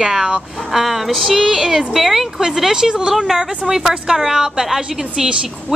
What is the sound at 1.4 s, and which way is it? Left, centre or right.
Speech, right.